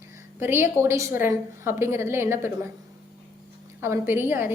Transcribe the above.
பெரிய கோடீஸ்வரன் அப்படிங்கிறதுல என்ன பெருமை? அவன் பெரிய.